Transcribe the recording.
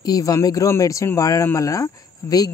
ఈ వమిగ్రో మెడిసిన్ వాడడం వలన వీక్.